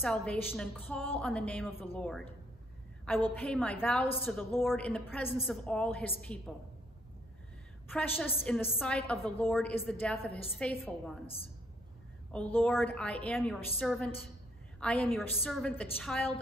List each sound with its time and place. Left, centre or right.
0.0 s a woman's voice: centre
3.3 s a woman's voice: centre
7.9 s a woman's voice: centre
11.2 s a woman's voice: left
12.3 s a woman's voice: centre